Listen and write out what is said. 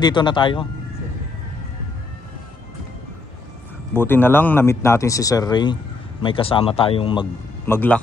Dito na tayo. Buti na lang na-meet natin si Sir Ray. May kasama tayong maglakad.